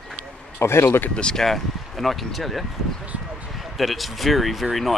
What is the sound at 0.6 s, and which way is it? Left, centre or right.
Speech, left.